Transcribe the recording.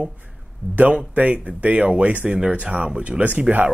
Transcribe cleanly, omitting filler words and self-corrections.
Don't think that they are wasting their time with you. Let's keep it hot.